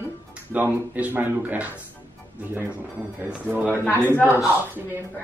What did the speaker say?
Dan is mijn look echt dat je denkt van, oké, het is heel raar, die Maakt het wel wimpers. af, die wimpers.